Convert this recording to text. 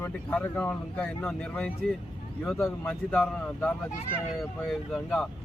ఇటువంటి కార్యక్రమాలు ఇంకా ఎన్నో నిర్వహించి యువతకు మంచి దారిలో తీసుకుపోయే విధంగా.